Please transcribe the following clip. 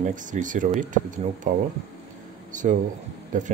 MX308 with no power. So definitely.